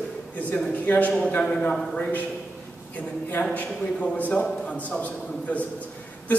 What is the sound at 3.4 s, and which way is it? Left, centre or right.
Speech, left.